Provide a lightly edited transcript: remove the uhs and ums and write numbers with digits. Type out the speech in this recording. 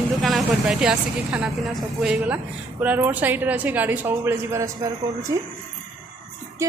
କିନ୍ତୁ କାଣା କରିବା, ଏଠି ଆସିକି ଖାନା ପିନା ସବୁ ହେଇଗଲା। ପୁରା ରୋଡ଼ ସାଇଡ଼୍ରେ ଅଛି, ଗାଡ଼ି ସବୁବେଳେ ଯିବାର ଆସିବାର କରୁଛି। ଟିକେ।